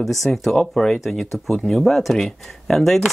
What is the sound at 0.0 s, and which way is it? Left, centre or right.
Speech, centre.